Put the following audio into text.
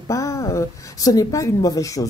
Ce n'est pas une mauvaise chose.